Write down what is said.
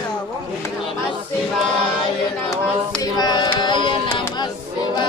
నమః శివాయ, నమః శివాయ, నమః శివాయ.